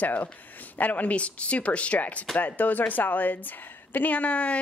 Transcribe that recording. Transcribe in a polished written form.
So I don't want to be super strict, but those are salads. Banana.